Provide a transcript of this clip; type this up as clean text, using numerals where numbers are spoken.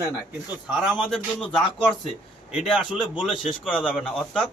না, কিন্তু স্যার আমাদের জন্য যা করছে এটা আসলে বলে শেষ করা যাবে না। অর্থাৎ।